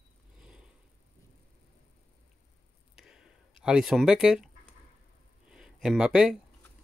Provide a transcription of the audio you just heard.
Alisson Becker, Mbappé.